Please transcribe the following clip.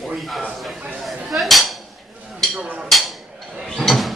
Good?